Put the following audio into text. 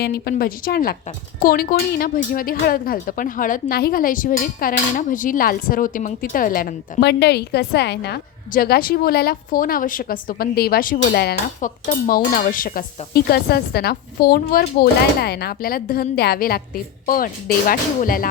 यांनी पण भजी छान लागतात. कोणी कोणी ना भजीमध्ये हळद घालतं, पण हळद नाही घालायची भजीत, कारण आहे ना भजी लालसर होते मग ती तळल्यानंतर. मंडळी, कसं आहे ना, जगाशी बोलायला फोन आवश्यक असतो, पण देवाशी बोलायला ना फक्त मौन आवश्यक असतं. की कसं असतं ना, फोनवर बोलायला आहे ना आपल्याला धन द्यावे लागते, पण देवाशी बोलायला.